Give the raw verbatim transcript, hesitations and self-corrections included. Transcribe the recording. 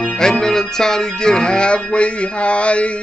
And then the time you get halfway high.